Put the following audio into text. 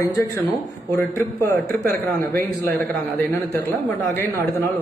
இன்ஜெக்ஷனும் ஒரு ட்ரிப் இறக்குறாங்க, வெயின்ஸ்ல இறக்குறாங்க. அது என்னன்னு தெரியல. பட் அகைன் அடுத்த நாள்.